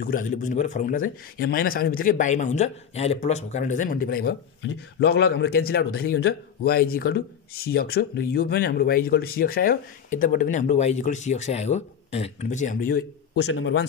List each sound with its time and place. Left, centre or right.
0.0 s a man's voice: left